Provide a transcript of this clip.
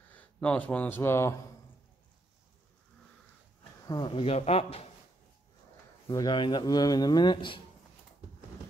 Nice one as well. Alright, we go up. We'll go in that room in a minute.